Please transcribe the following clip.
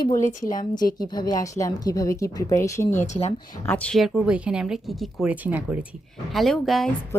বলেছিলাম যে কিভাবে আসলাম, কিভাবে কি প্রিপারেশন নিয়েছিলাম। আজ শেয়ার করবো এখানে আমরা কি কি করেছি না করেছি। Hello guys.